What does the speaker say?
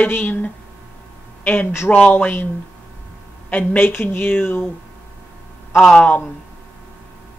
And drawing and making you